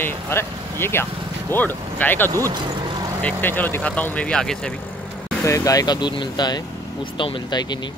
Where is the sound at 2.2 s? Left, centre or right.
Right.